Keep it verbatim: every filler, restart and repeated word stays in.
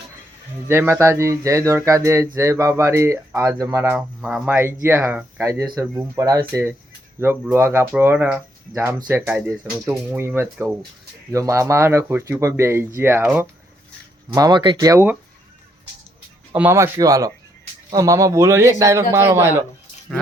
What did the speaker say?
જય માતાજી, જય દ્વારકાધીશ, જય બાબારી. આજ અમારા મામા આવી ગયા હા, કાયદેસર બૂમ પડાવશે. જો બ્લોગ આપણો હે ને જામશે કાયદેસર. હું તો હું એમ જ કહું, જો મામા હે ને ખુરશી ઉપર બેસી ગયા હો. મામા, કઈ કેવું હો? ઓ મામા, કયો હાલો. ઓ મામા, બોલો, એક ડાયલોગ મારો માયલો.